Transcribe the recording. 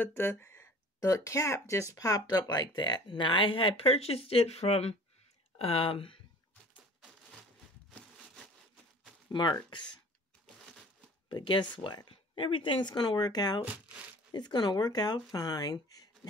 But the cap just popped up like that. Now, I had purchased it from Marc's. But guess what? Everything's going to work out. It's going to work out fine.